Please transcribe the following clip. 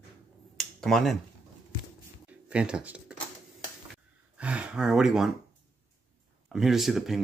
Come on in. Fantastic. Alright, what do you want? I'm here to see the penguin.